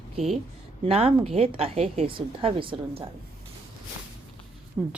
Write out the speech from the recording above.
की नाम घेत आहे हे सुद्धा विसरून जावे.